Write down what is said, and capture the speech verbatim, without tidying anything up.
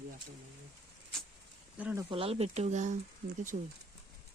రెండు పొలాలు పెట్టావుగా, అందుకే చూ.